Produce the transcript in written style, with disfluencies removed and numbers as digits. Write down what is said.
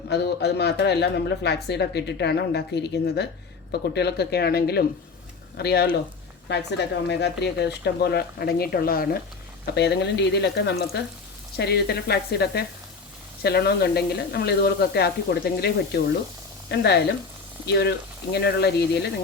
അത് മാത്രമല്ല, നമ്മൾ ഫ്ലാക്സ് സീഡൊക്കെ ഇട്ടിട്ടാണ് ഉണ്ടാക്കിയിരിക്കുന്നത്. ഇപ്പോൾ കുട്ടികൾക്കൊക്കെ ആണെങ്കിലും അറിയാമല്ലോ, ഫ്ലാക്സ് സീഡൊക്കെ ഒമേഗ-3 ഒക്കെ ഇഷ്ടം പോലെ അടങ്ങിയിട്ടുള്ളതാണ്. അപ്പോൾ ഏതെങ്കിലും രീതിയിലൊക്കെ നമുക്ക് ശരീരത്തിൽ ഫ്ലാക്സ് സീഡൊക്കെ ചെല്ലണമെന്നുണ്ടെങ്കിൽ നമ്മൾ ഇതുപോലൊക്കെ ആക്കി കൊടുത്തെങ്കിലേ പറ്റുള്ളൂ. എന്തായാലും ഈ ഒരു ഇങ്ങനെയുള്ള രീതിയിൽ നിങ്ങൾ.